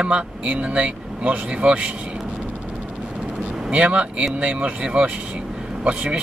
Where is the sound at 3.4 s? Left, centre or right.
Right.